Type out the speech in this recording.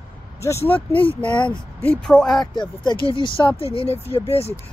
Just look neat, man. Be proactive. If they give you something, even if you're busy.